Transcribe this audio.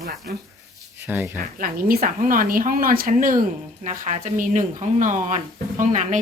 หลัง ใช่ครับ หลังนี้มี3ห้องนอนนี้ห้องนอนชั้น1นะคะ จะมี1ห้องนอน ห้องน้ำใน